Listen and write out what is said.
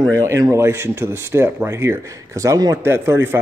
Rail in relation to the step right here, because I want that 35